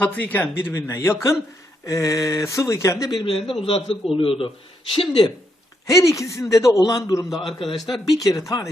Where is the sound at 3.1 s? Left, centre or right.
Left.